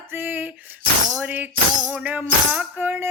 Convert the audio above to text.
છે. ઓરે કોણ માખણ?